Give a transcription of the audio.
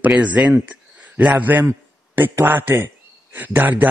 Prezent le avem pe toate, dar.